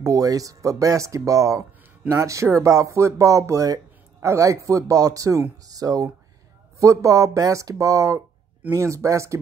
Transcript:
Boys for basketball. Not sure about football, but I like football too. So football, basketball, men's basketball.